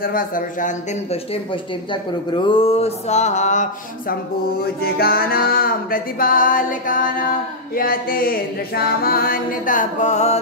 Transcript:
सर्व सर्वशान्तिं तुष्टिं पुष्टिं च कुरु कुरु स्वाहा। सम्पूजकानां प्रतिपालकानां यतेन्द्र सामान्य।